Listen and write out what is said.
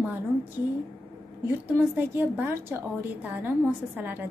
Ma'lumki, yurtimizdagi barcha oliy ta'lim muassasalarida.